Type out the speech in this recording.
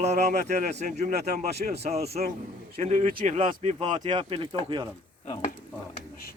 Allah rahmet eylesin. Cümleten başı sağ olsun. Şimdi üç İhlas, bir Fatiha birlikte okuyalım. Tamam.